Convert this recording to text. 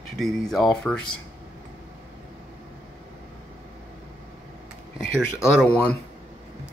To do these offers. And here's the other one.